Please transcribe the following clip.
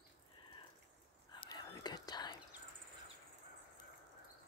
I'm having a good time.